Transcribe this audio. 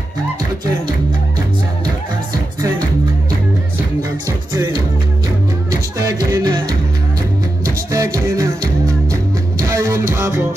Songak sokte, mushtagina, mushtagina, kayul babo.